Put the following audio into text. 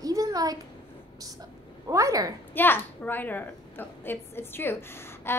Even like writer. Yeah, writer. It's true.